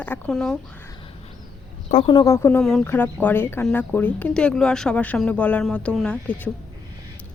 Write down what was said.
এখনও কখনো কখনো মন খারাপ করে, কান্না করি, কিন্তু এগুলো আর সবার সামনে বলার মতোও না কিছু।